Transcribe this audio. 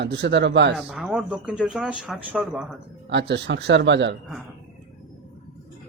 213 বাস। হ্যাঁ, ভাঙড় দক্ষিণ 24 পরগনা সাতশর বাহাতে। আচ্ছা, সাঁকসার বাজার। হ্যাঁ।